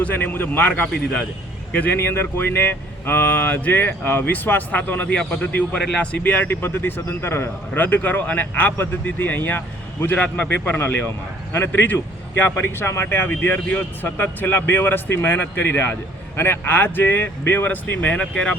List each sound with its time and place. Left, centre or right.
0.0 s a man's voice: left
1.7 s a man's voice: left